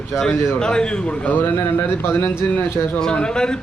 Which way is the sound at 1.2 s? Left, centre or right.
Left.